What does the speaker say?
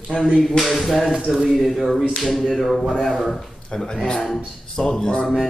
And leave where it says deleted or rescinded or whatever, I'm and, or Solomon. amended.